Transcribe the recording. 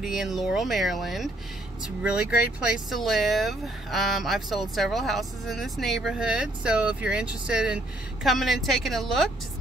In Laurel, Maryland. It's a really great place to live. I've sold several houses in this neighborhood, so if you're interested in coming and taking a look, just